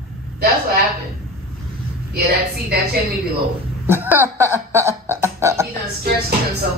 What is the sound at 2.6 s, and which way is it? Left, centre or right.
Speech, right.